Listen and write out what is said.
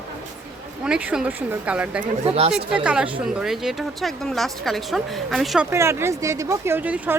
অনেক সুন্দর সুন্দর কালার দেখেন, প্রত্যেকটা কালার সুন্দর। এই যে এটা হচ্ছে একদম লাস্ট কালেকশন। আমি শপের অ্যাড্রেস দিয়ে দিব, কেউ যদি